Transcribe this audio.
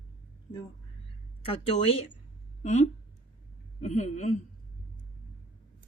ดู เกาจุ้ย อือหือ